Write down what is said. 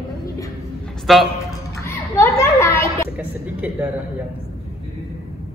Stop. Bodoh lah. Tekan sedikit darah yang.